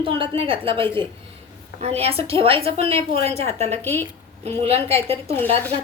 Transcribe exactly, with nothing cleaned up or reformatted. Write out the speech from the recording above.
तोंडात नाही घातला पाहिजे आणि असं ठेवायचं पण नाही पोरांच्या हाताला की मुलां काहीतरी तोंडात घात.